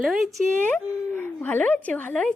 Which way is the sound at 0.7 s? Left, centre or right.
Left.